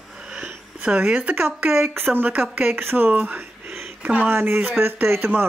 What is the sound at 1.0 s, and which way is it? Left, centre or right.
Speech, right.